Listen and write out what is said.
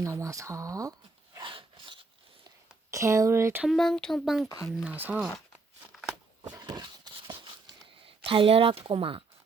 넘어서 개울을 첨벙첨벙 건너서 달려라 꼬마.